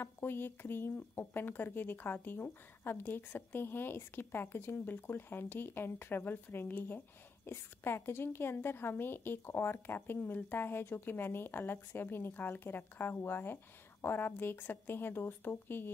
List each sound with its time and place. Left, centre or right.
0.0 s speech: left